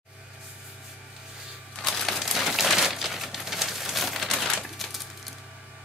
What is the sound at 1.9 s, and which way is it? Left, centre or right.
Crumpling, centre.